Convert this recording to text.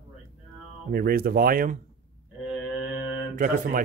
Let me raise the volume. And directly from my